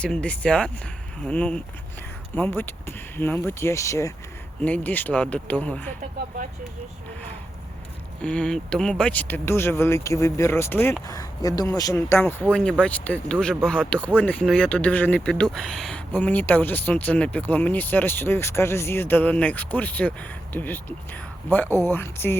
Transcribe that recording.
70. Ну, мабуть, я ще не дійшла до того. Це така, бачиш, же ж вона. Тому, бачите, дуже великий вибір рослин. Я думаю, що там хвойні, бачите, дуже багато хвойних, але я туди вже не піду, бо мені так вже сонце напекло. Мені зараз чоловік скаже, з'їздила на екскурсію. Тобі, о, ці.